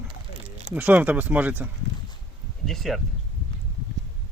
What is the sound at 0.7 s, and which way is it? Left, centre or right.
Speech, centre.